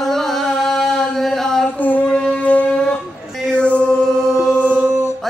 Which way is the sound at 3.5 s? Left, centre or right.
Left.